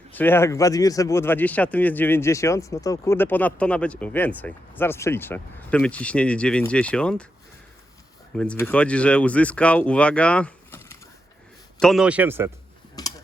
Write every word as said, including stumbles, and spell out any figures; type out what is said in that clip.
Czyli jak w Władimirce było dwadzieścia, a tym jest dziewięćdziesiąt, no to kurde ponad tona będzie. No więcej. Zaraz przeliczę. Chcemy ciśnienie dziewięćdziesiąt, więc wychodzi, że uzyskał, uwaga, tonę osiemset.